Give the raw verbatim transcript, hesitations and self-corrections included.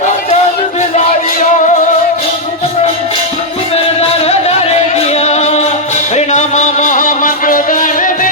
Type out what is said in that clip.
দান বিলাইয়া। দ্বারে দ্বারে গিয়া হরিনাম মহামন্ত্র দান।